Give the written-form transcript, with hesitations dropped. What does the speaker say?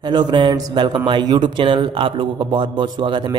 Hello friends, welcome my YouTube channel. आप लोगों का बहुत बहुत स्वागत है।